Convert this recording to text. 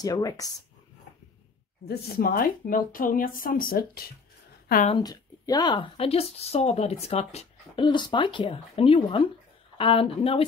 Rex. This is my Miltonia Sunset, and yeah, I just saw that it's got a little spike here, a new one, and now